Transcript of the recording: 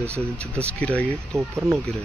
जैसे नीचे 10 की रहेगी तो ऊपर 9 की रहेगी।